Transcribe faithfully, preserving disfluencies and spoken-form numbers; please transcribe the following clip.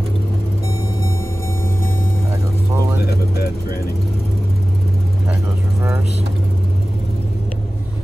Car goes forward. They have a bad tranny. Car goes reverse.